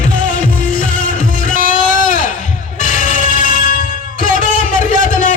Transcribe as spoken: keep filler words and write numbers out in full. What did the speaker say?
ಕೊಡೋ ಮರ್ಯಾದನ.